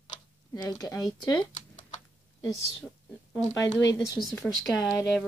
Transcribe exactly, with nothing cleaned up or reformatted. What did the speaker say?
Now guy two. This, well, by the way, this was the first guy I'd ever.